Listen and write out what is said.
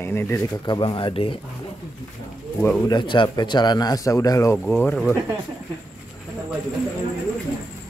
Ini dari kakak Bang Ade. Gua udah capek, celana asa udah logor.